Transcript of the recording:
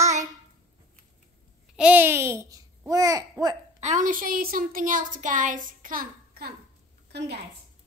Bye. Hey, I want to show you something else, guys. Come, come, come, guys.